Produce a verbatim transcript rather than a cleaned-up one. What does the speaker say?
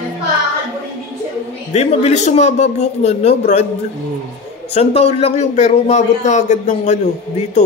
Nagpakalbo rin din siya una eh. Di, mabilis sumaba buhok nun, no, Brad? Mm. Isang taon lang yun, pero umabot na agad ng ano, dito.